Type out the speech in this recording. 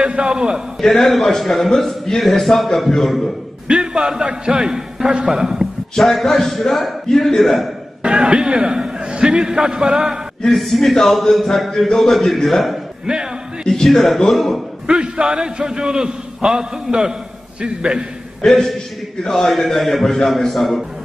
Hesabı var. Genel başkanımız bir hesap yapıyordu. Bir bardak çay kaç para? Çay kaç lira? 1 lira. 1 lira. Simit kaç para? Bir simit aldığın takdirde o da 1 lira. Ne yaptı? 2 lira, doğru mu? 3 tane çocuğunuz. Hatun 4, siz 5. 5 kişilik bir aileden yapacağım hesabı.